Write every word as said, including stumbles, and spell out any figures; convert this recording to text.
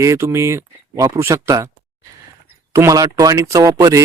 हे तुम्ही वापरू शकता. तुम्हाला टॉनिकचा वापर हे.